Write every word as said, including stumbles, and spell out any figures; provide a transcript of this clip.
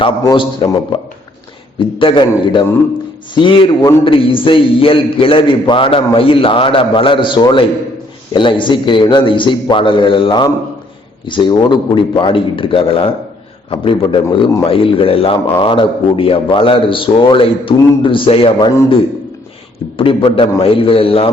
Top most நம்மப்பா. வித்தகன் இடம் சீர் ஒன்று இசை இயல் கிளவி பாட மயில் ஆட வளர் சோலை. எல்லாம் இசைக்கிழவினா அந்த இசைப்பாடல்கள் எல்லாம் இசையோடு கூடி பாடிக்கிட்டு இருக்காங்களாம். அப்படிப்பட்ட போது மயில்கள் எல்லாம் ஆடக்கூடிய வளர் சோலை துன்று செய்ய வண்டு, இப்படிப்பட்ட மயில்கள் எல்லாம்.